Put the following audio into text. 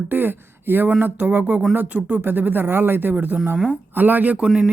ఏమన్నా తవ్వకోకుండా చుట్టూ పెద్ద పెద్ద రాళ్ళు అయితే పెడుతున్నాము. అలాగే కొన్ని.